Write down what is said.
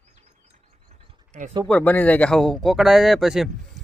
એ super બની જાય કે હાવ કોકડાઈ જાય પછી.